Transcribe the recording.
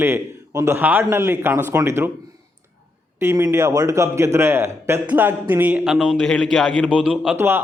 ಒಂದು ಹಾಡಿನಲ್ಲಿ ಕಾಣಿಸ್ಕೊಂಡಿದ್ರು. Team India world cup ಗೆದ್ದರೆ ಪೆತ್ಲಾಗ್ತೀನಿ ಅನ್ನೋ ಒಂದು ಹೇಳಿಕೆ ಆಗಿರ್ಬೋದು, ಅಥವಾ.